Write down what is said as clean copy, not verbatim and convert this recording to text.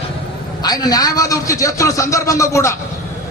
ఆయన న్యాయవాద వృత్తి చేస్తున్న సందర్భంగా కూడా.